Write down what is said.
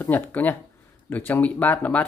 Nhật các nhá. Được trang bị bát là bát.